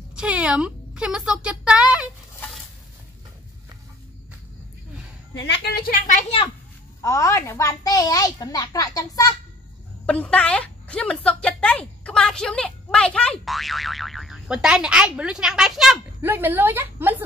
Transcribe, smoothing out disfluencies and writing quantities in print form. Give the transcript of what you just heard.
ឈាមខ្ញុំមិនសុខចិត្តទេ អ្នកណាគេលួចឆ្នាំងបាយខ្ញុំអូអ្នកវ៉ាន់ទេអីកំណាក់អាក្រក់ចឹងសោះ ប៉ុន្តែខ្ញុំមិនសុខចិត្តទេក្បាលខ្ញុំនេះបែកហើយ ប៉ុន្តែអ្នកឯងមិនលួចឆ្នាំងបាយខ្ញុំ លួចមិនលួចមិន។